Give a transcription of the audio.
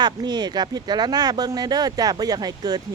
าพนี้ก็พิจารณาเบิ่งในเด้อจ้าบ่อยากให้เกิดเห